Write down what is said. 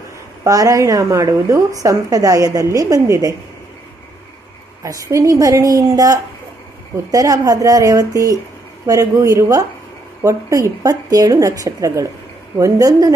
ಪಾರಾಯಣ ಮಾಡುವುದು ಸಂಪ್ರದಾಯದಲ್ಲಿ ಬಂದಿದೆ. ಅಶ್ವಿನಿ ಭರಣಿಯಿಂದ ಉತ್ತರ ಭಾದ್ರ ರೇವತಿವರೆಗೂ ಇರುವ ಒಟ್ಟು 27 ನಕ್ಷತ್ರಗಳು. ಒಂದೊಂದು.